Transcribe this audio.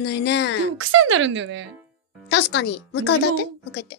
ないね。でも癖になるんだよね。確かに。もう一回歌って。もう一回言って。